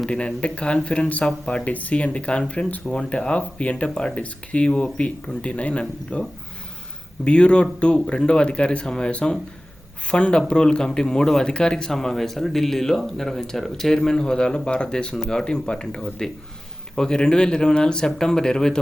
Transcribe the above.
29 అంటే conference of parties. C అంటే conference, ఓ అంటే ఆఫ్, పి అంటే పార్టీస్. COP 29 అందులో బ్యూరో 2 రెండవ అధికారిక సమావేశం, fund approval committee మూడవ అధికారిక సమావేశాలు ఢిల్లీలో నిర్వహించారు. చైర్మన్ హోదాలో భారతదేశం ఉంది కాబట్టి ఇంపార్టెంట్ అవుద్ది. Okay, 2024 September 29.